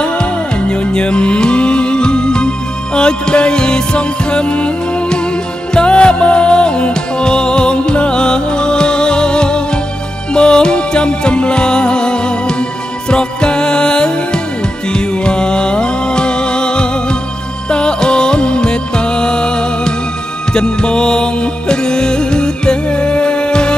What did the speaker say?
ញញឹមឲ្យក្តីសង្ឃឹមដល់បងផងណាបងចាំចម្លើយស្រស់កែវជីវ៉ាតើអូនមេត្តាចិនបងឬទេ?